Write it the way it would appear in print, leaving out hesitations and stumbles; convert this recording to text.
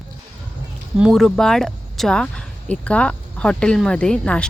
मुरबाडच्या एका हॉटेलमध्ये नाश्ता.